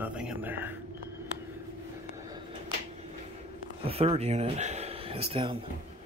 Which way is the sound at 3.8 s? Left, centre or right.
Right.